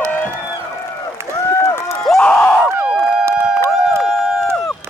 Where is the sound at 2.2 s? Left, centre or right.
Left.